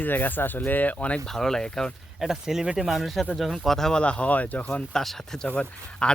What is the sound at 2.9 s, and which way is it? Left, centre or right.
Speech, centre.